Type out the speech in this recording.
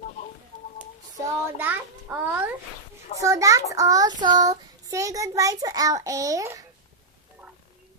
So that's all. So say goodbye to LA.